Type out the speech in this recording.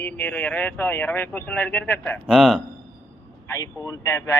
మీరు 20 క్వశ్చన్లు అడిగారు కదా సార్. అవి ఫోన్ ట్యాప్.